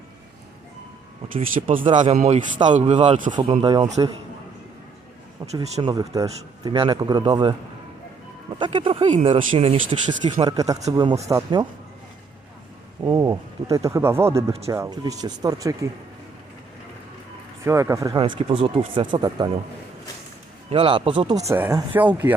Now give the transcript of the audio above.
Oczywiście pozdrawiam moich stałych bywalców oglądających. Oczywiście nowych też. Tymianek ogrodowy. No takie trochę inne rośliny niż w tych wszystkich marketach, co byłem ostatnio. Tutaj to chyba wody by chciało. Oczywiście storczyki. Fiołek afrykański po złotówce. Co tak tanio? Jola, po złotówce. Fiołki.